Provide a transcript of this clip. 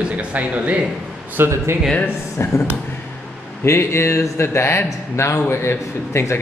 साइनोले। So the thing is, he is the dad now. If things are